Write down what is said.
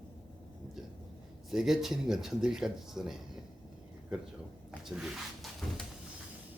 이제 세게 치는 건 1000대 1까지 쓰네. 그렇죠. 2000대 1.